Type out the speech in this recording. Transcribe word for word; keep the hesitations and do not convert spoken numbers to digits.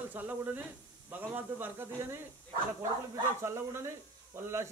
చల్లగుండని భగవంతుడు బరకతీయని వాళ్ళ కొడుకులు బిడ్డలు చల్లగుండని వాళ్ళ.